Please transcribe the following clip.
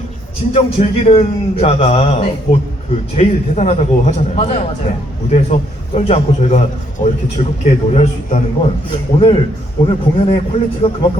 진정 즐기는 자가 곧 그 제일 대단하다고 하잖아요. 맞아요, 맞아요. 네, 무대에서 떨지 않고 저희가 이렇게 즐겁게 노래할 수 있다는 건 오늘 공연의 퀄리티가 그만큼.